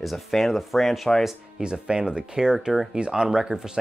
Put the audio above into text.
is a fan of the franchise, he's a fan of the character, he's on record for saying